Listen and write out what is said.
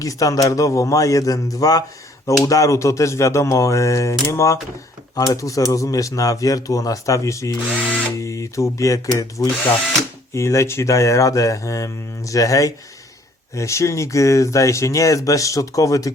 Standardowo ma 1, 2. No udaru to też wiadomo nie ma, ale tu se rozumiesz na wiertło nastawisz i tu bieg dwójka i leci, daje radę, że hej. Silnik zdaje się nie jest bezszczotkowy, tylko